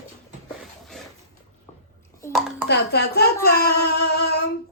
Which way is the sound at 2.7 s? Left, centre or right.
Left.